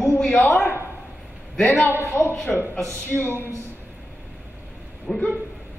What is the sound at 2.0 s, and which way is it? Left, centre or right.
A woman's voice, left.